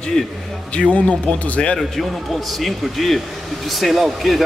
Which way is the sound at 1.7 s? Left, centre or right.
Centre.